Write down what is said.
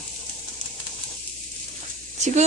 지금.